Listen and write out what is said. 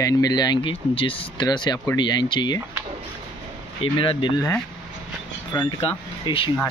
Design मिल जाएंगी जिस तरह से आपको डिज़ाइन चाहिए। ये मेरा दिल है फ्रंट का, ये सिंहासन।